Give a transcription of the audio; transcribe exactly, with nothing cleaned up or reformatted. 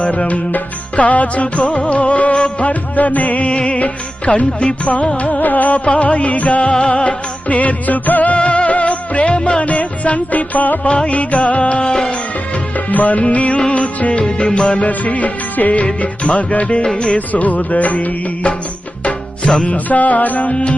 కాచుకో భర్తనే కంటి పాపాయిగా, నేర్చుకో ప్రేమనే చంటి పాపాయిగా. మన్నించేది మనసిచ్చేది మగడే సోదరి. సంసారం.